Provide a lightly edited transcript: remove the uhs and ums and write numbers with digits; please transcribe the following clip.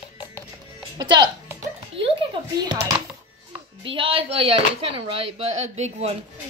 What's up? You look like a beehive. Beehive? Oh yeah, you're kind of right, but a big one.